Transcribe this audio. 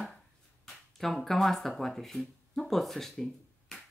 Cam asta poate fi. Nu poți să știi.